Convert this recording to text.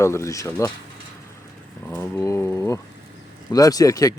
Alırız inşallah. Abo. Bunlar hepsi erkek.